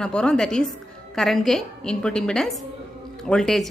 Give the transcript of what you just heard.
போகிறோம். That is current gain, input impedance, voltage.